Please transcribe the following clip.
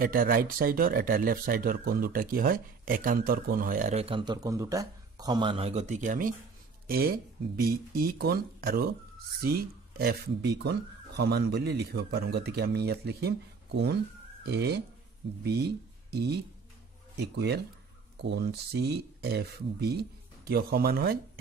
এটা ৰাইট ছাইডৰ, এটা লেফ্ট ছাইডৰ কোণ দুটা কি হয়? একান্তৰ কোণ হয় আৰু একান্তৰ কোণ দুটা সমান হয়। গতিকে আমি ABE কোণ আৰু CFB কোণ সমান বুলি লিখিব পাৰোঁ। গতিকে আমি ইয়াত লিখিম কোণ ABE equal কোণ CFB। কিয় সমান হয়?